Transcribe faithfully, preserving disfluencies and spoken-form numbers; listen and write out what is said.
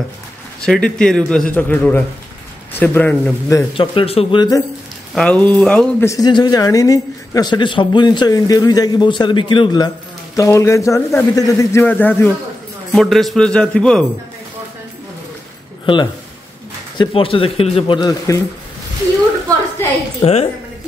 ସେଇଠି ତିଆରି ହେଉଥିଲା ସେ ଚକୋଲେଟ୍ ଗୁଡ଼ା, ସେ ବ୍ରାଣ୍ଡ ନେମ୍ ଦେ। ଚକୋଲେଟ୍ ସବୁ ପୁରେଇ ଦେ। ଆଉ ଆଉ ବେଶୀ ଜିନିଷ କିଛି ଆଣିନି, କାରଣ ସେଠି ସବୁ ଜିନିଷ ଇଣ୍ଡିଆରୁ ହିଁ ଯାଇକି ବହୁତ ସାରା ବିକ୍ରି ହେଉଥିଲା। ତ ଅଲଗା ଜିନିଷ ଆଣି ତା ଭିତରେ ଯେତିକି ଯିବା ଯାହା ଥିବ, ମୋ ଡ୍ରେସ୍ ଫ୍ରେସ୍ ଯାହା ଥିବ। ଆଉ ହେଲା, ସେ ପର୍ସଟା ଦେଖେଇଲୁ, ସେ ପର୍ସଟା ଦେଖେଇଲୁ। କ୍ୟୁଟ୍ ପର୍ସଟା ହେଇଛି। ହେଁ।